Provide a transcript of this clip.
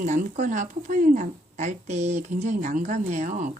남거나 퍼퍼링 날 때 굉장히 난감해요.